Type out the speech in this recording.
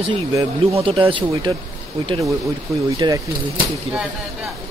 সেই ব্লু মতোটা আছে, ওইটার এক পিস দেখি কীরকম।